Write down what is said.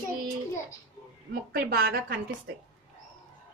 ఈ ముక్కలు బాగా కనిపిస్తాయి.